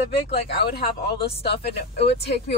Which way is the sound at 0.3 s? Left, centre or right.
Left.